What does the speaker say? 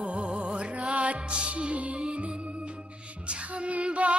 몰아치는 찬바람.